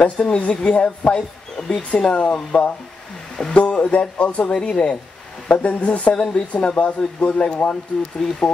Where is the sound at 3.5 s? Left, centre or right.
Left.